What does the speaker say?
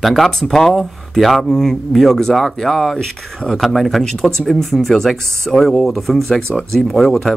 Dann gab es ein paar, die haben mir gesagt, ja, ich kann meine Kaninchen trotzdem impfen für 6 Euro oder 5, 6, 7 Euro.